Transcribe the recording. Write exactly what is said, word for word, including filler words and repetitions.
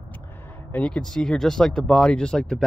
And you can see here, just like the body, just like the back.